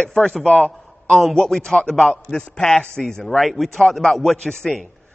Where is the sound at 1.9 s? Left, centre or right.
Centre.